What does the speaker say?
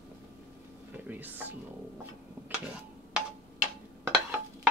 Very slow. Okay.